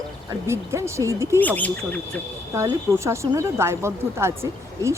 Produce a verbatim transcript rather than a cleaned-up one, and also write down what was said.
আর বিজ্ঞান সেই দিকেই অগ্রসর হচ্ছে। তাহলে প্রশাসনেরও দায়বদ্ধতা আছে এই।